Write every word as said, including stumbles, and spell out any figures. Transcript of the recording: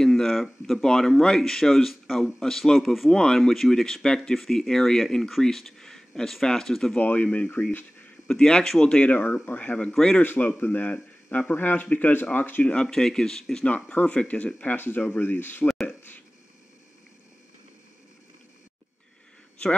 In the, the bottom right shows a, a slope of one, which you would expect if the area increased as fast as the volume increased. But the actual data are, are have a greater slope than that, uh, perhaps because oxygen uptake is, is not perfect as it passes over these slits. So